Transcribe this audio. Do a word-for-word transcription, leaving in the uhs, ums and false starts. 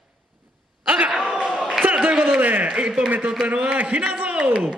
赤。さあ、ということでいっぽんめ取ったのはひなぞ。